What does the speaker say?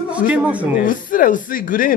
透けますね。うっすら薄いグレー。